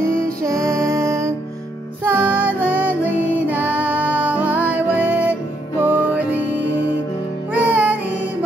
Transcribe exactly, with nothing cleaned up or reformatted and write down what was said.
To share. Silently now I wait for thee, ready.